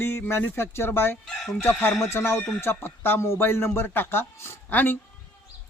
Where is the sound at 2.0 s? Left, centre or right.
Left.